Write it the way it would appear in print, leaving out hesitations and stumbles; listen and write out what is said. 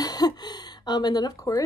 And then of course,